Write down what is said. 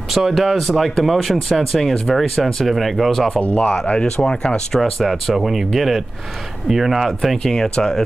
So it does, like, the motion sensing is very sensitive and it goes off a lot. I just want to kind of stress that, so when you get it, you're not thinking it's